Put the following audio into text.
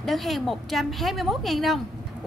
Đơn hàng 121.000 đồng.